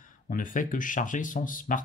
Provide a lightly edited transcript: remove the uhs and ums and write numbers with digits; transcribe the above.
On ne fait que charger son smartphone.